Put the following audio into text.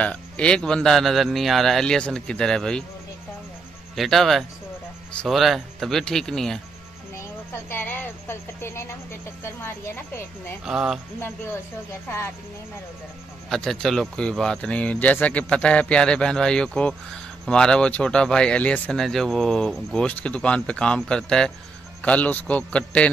एक बंदा नजर नहीं आ रहा। अली हसन किधर है भाई? लेटा हुआ है, सो रहा है। तबीयत ठीक नहीं है? नहीं, वो कल कह रहा है, कल कट्टे ने ना मुझे टक्कर मारी है ना पेट में, मैं बेहोश हो गया था, आज नहीं मैं रोजा रखूंगा। अच्छा चलो कोई बात नहीं। जैसा कि पता है प्यारे बहन भाइयों को, हमारा वो छोटा भाई अली हसन है जो वो गोश्त की दुकान पे काम करता है। कल उसको कट्टे।